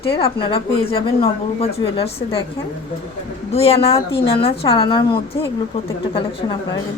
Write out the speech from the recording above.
আপনারা পেয়ে যাবেন নবরূপা জুয়েলার্সে। দেখেন 2 আনা, 3 আনা, 4 আনার মধ্যে এগুলো প্রত্যেকটা কালেকশন আপনারা।